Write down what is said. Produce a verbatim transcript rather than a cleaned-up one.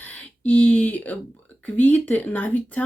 І квіти, навіть ця.